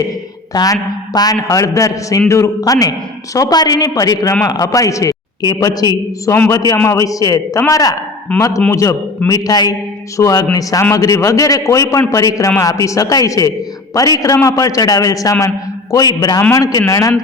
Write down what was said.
ધાન, પાન, હળદર, સિંદૂર અને સોપારીની પરિક્રમા અપાય છે. કે પછી સોમવતી અમાવસ્યાએ તમારા મત મુજબ મીઠાઈ, સુહાગની સામગ્રી વગેરે કોઈ પણ પરિક્રમા આપી શકાય છે. પરિક્રમા પર ચડાવેલ સામાન કોઈ બ્રાહ્મણ કે નણંદ.